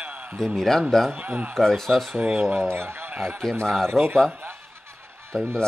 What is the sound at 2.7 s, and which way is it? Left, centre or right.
Speech, right.